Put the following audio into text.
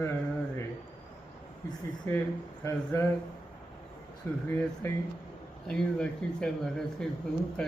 राहणार आहे की तिथे खासदार सुप्रियाताई आणि बाकी त्या भागातले प्रमुख.